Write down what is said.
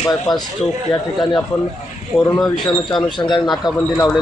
Bypass चौक या ठिकाणी आपण कोरोना विषाणूच्या अनुषंगाने नाकाबंदी लावलेली.